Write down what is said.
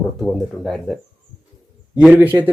പുറത്തു വന്നിട്ടുണ്ടായിരുന്നത്. ഈ ഒരു വിഷയത്തിൽ.